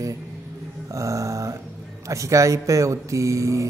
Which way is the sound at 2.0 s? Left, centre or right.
Right.